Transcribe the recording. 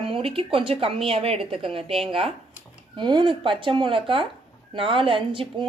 முடிக்கு கொஞ்சம் கம்மியாகவே எடுத்துக்கோங்க தேங்காய். 3 பச்சை மிளகா, 4-5 பூ.